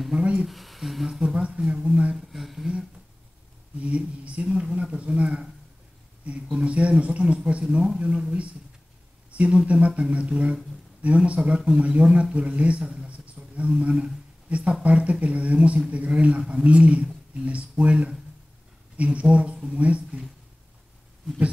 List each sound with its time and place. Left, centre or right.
0.2 s speech: right
0.5 s speech: centre
1.2 s speech: right
2.1 s speech: centre
3.8 s speech: right
4.5 s speech: centre
4.7 s speech: right